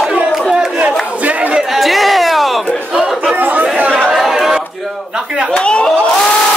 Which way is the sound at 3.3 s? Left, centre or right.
Right.